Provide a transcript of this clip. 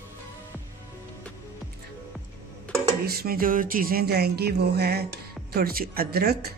इसमें जो चीज़ें जाएंगी वो है थोड़ी सी अदरक।